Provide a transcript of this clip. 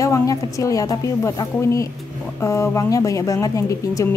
Uangnya kecil ya, tapi buat aku ini uangnya banyak banget yang dipinjemin.